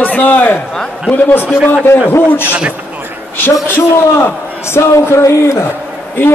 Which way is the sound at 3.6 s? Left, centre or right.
Left.